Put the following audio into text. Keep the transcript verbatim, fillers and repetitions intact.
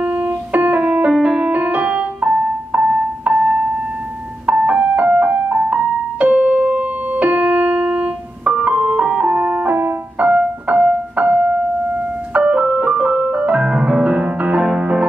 (no speech)